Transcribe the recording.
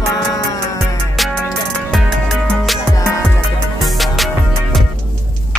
Farm sa La Trinidad.